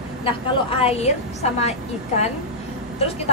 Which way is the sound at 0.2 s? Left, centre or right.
Centre.